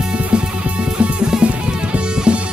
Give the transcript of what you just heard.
(no speech)